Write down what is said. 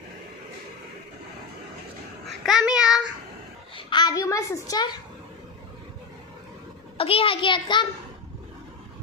Come here. Are you my sister? Okay, Harkirat, come.